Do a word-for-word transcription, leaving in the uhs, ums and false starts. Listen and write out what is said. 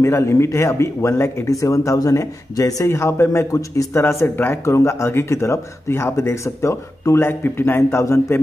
मेरा लिमिट है अभी one lakh eighty seven thousand है। जैसे यहाँ पे मैं कुछ इस तरह से ड्रैग करूंगा आगे की तरफ तो यहाँ पे देख सकते हो two lakh fifty nine thousand पे।